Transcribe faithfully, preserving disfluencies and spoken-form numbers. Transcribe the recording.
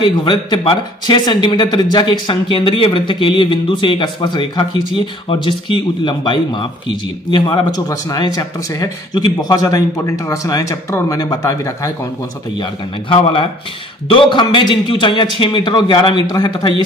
एक वृत्त पर छह सेंटीमीटर त्रिज्या के एक संकेंद्रीय वृत्त के लिए बिंदु से एक स्पर्श रेखा खींचिए और जिसकी लंबाई माप कीजिए। ये हमारा बच्चों रचनाएं चैप्टर से है, जो कि बहुत ज्यादा इंपॉर्टेंट है रचनाएं चैप्टर, और मैंने बता भी रखा है कौन कौन सा तैयार करना है। घा वाला है, दो खंभे जिनकी ऊंचाइयां छह मीटर और ग्यारह मीटर है तथा ये।